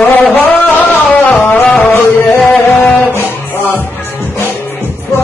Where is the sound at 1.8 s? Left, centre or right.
Left.